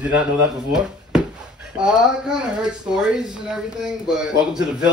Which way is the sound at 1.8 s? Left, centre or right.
Centre.